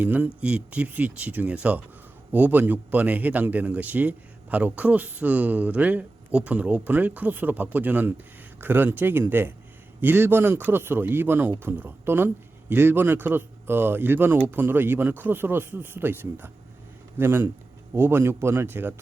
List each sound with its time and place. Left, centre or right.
0.0 s a man's voice: centre